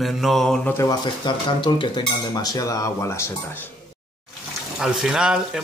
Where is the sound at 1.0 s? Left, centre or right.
Left.